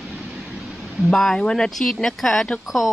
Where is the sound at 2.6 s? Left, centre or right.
Centre.